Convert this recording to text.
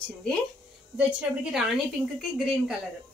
వచ్చింది. ఇది వచ్చినప్పటికి రాణి పింక్ కి గ్రీన్ కలర్.